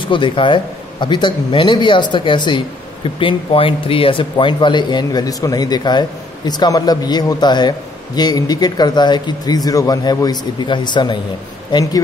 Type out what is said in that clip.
को देखा है। अभी तक मैंने भी आज तक ऐसे ही 15.3 ऐसे पॉइंट वाले एन वैल्यूज़ को नहीं देखा है। इसका मतलब ये होता है, ये इंडिकेट करता है कि 301 है वो इस एपी का हिस्सा नहीं है। एन की।